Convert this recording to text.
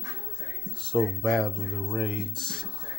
So bad with the raids.